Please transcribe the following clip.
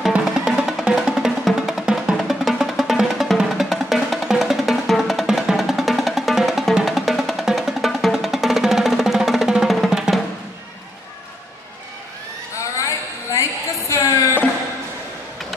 All right, Lancaster.